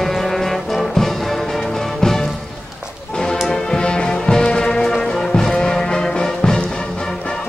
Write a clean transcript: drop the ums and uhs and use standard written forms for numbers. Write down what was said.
(no speech)